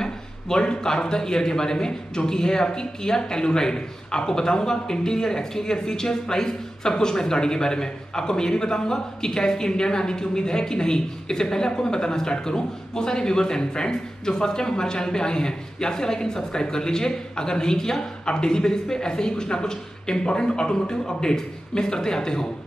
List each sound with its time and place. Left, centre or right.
0.0 s a man's voice: left